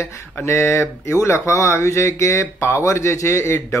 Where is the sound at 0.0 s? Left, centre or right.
Left.